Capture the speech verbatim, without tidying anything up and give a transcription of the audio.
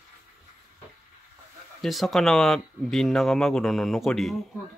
で、魚はビンナガマグロの残り。